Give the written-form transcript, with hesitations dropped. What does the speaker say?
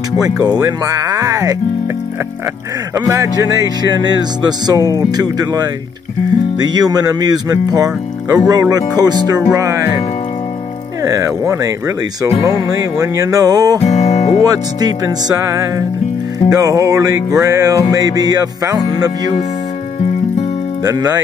Twinkle in my eye. Imagination is the soul to delight. The human amusement park, a roller coaster ride. Yeah, one ain't really so lonely when you know what's deep inside. The Holy Grail may be a fountain of youth. The night.